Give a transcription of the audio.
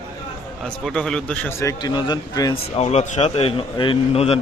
আজ পটুয়াখালীর উদ্দেশ্য আছে একটি নৌযান প্রিন্স আওলাদ 7। এই নৌযান।